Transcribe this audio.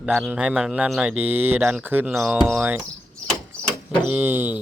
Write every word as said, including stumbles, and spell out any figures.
ดันให้มันนั่นหน่อยดี ดันขึ้นหน่อย นี่